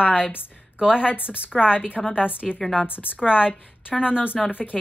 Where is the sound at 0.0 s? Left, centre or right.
Right.